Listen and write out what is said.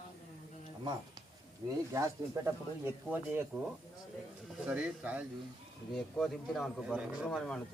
అమ్మా, ఇది గ్యాస్ దింపేటప్పుడు ఎక్కువ చేయకు. ఒకసారి ట్రయల్. ఇది ఎక్కువ దింపినాం అనుకో, బర్రమని మండుతుంది.